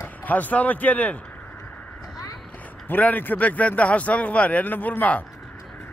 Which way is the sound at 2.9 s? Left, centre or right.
Left.